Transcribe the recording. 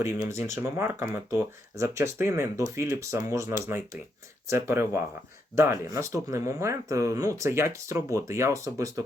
Порівняно з іншими марками, то запчастини до Philips можна знайти. Це перевага. Далі, наступний момент, ну, це якість роботи. Я особисто